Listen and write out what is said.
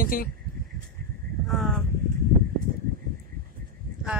Anything?